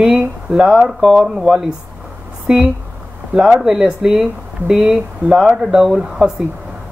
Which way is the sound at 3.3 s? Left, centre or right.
Centre.